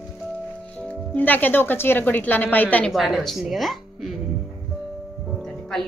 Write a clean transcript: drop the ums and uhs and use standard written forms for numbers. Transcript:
ఇందాకేదో ఒక చీర కూడా ఇట్లానే పైథానీ బార్డర్ వచ్చింది కదా. పళ్ళు.